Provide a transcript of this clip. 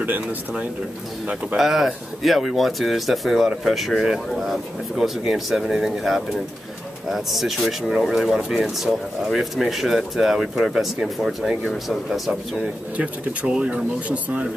To end this tonight, or not go back? Yeah, we want to. There's definitely a lot of pressure. If it goes to Game 7, anything could happen, and it's a situation we don't really want to be in. So we have to make sure that we put our best game forward tonight and give ourselves the best opportunity. Do you have to control your emotions tonight?